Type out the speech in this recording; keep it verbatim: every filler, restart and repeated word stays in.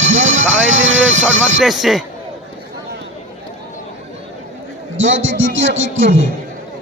বাঙালি shot মারতে এসছে। জয়দীপ দ্বিতীয় কিক করবে।